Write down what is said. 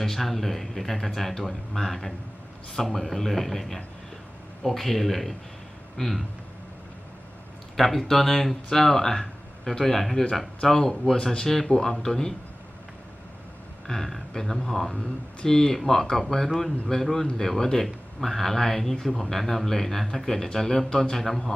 เลย หรือการกระจายตัวเนี่ยมากันเสมอเลยอะไรเงี้ย โอเคเลย กับอีกตัวหนึ่งเจ้าอ่ะยกตัวอย่างให้ดูจากเจ้า Versace Pour Homme ตัวนี้ เป็นน้ำหอมที่เหมาะกับวัยรุ่นวัยรุ่น หรือว่าเด็กมหาลัยนี่คือผมแนะนำเลยนะ ถ้าเกิดอยากจะเริ่มต้นใช้น้ำหอม